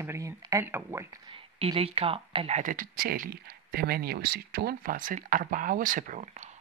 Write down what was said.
التمرين الأول. إليك العدد التالي 68.74.